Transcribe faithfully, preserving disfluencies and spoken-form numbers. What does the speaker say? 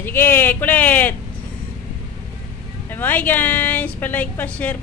Sige, kulit! Bye guys! Pa-like, pa-share.